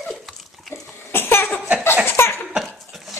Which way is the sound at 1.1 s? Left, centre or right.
Left.